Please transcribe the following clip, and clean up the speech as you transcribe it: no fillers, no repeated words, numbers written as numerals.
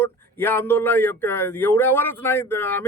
या आंदोलना एवढ्यावरच नाही आम्ही.